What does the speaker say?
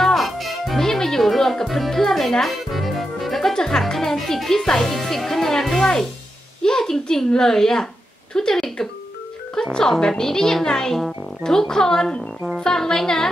อกไม่ให้มาอยู่รวมกับเพื่อนๆเลยนะ แล้วก็จะหักคะแนนจิตพิสัยอีก10 คะแนนด้วย แย่จริงๆเลยอะทุจริตกับ ข้อสอบแบบนี้ได้ยังไง ทุกคนฟังไว้นะ